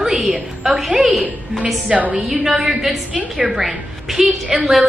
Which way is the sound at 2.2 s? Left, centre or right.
Centre.